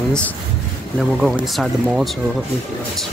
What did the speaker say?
And then we'll go inside the mall to